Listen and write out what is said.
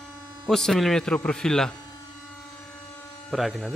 8 mm profila, prag na.